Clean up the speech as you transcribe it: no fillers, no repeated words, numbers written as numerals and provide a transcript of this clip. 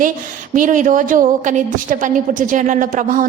మీరు ఈరోజు ఒక నిర్దిష్ట పని పూర్తి చేయడంలో ప్రభావం.